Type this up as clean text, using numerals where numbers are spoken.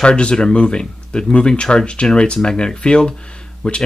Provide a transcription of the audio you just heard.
Charges that are moving. The moving charge generates a magnetic field, which